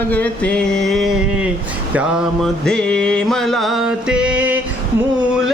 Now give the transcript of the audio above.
लागते, त्यामध्ये मला ते मूल.